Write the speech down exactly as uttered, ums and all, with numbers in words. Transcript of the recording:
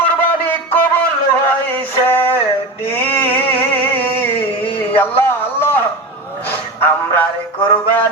কুরবানি কবুল হইছে নি? আল্লাহ আল্লাহ, আমরা রে কুরবানি।